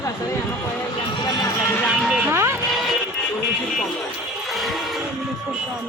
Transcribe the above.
হ্যাঁ।